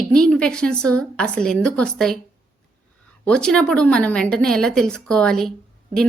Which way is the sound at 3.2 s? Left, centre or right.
Centre.